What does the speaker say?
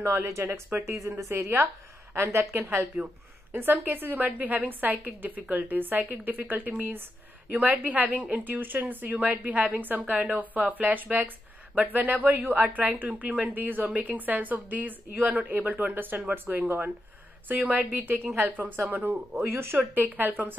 Knowledge and expertise in this area, and that can help you. In some cases, you might be having psychic difficulties. Psychic difficulty means you might be having intuitions, you might be having some kind of flashbacks, but whenever you are trying to implement these or making sense of these, you are not able to understand what's going on. So you might be taking help from someone who, you should take help from